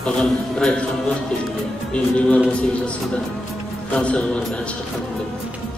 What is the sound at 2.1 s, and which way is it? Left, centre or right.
Speech, left.